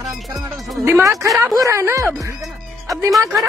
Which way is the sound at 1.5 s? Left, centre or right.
Right.